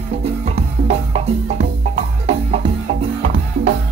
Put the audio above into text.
(no speech)